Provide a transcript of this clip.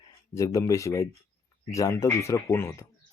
जगदंबेशिवाय जाणता दुसरं कोण होतं?